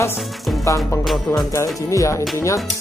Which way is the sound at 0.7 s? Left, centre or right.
Left.